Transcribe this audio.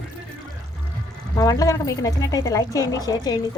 మా వంటలు కనుక మీకు నచ్చినట్టయితే లైక్ చేయండి, షేర్ చేయండి.